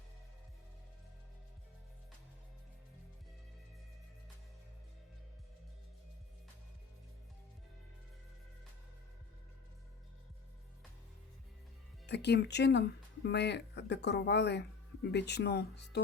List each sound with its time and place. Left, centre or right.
12.0 s speech: left